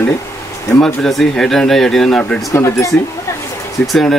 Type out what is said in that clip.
అండి. ఎంఆర్పి వచ్చేసి 889, after discount వచ్చేసి 600.